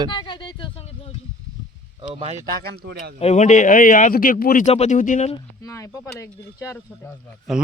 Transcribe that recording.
काय काय द्यायचं संगीत भाऊजी? भाजी टाका ना थोडी अजून. अय वंडे, अय अजून एक पुरी चपाती होती ना रे? नाही, पप्पाला एक दिली, चारच होते.